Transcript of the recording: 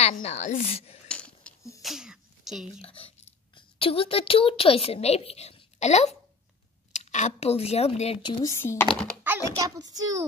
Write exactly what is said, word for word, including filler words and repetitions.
Bananas. Okay. Choose the two choices, maybe. I love apples. Yum, they're juicy. I like apples too.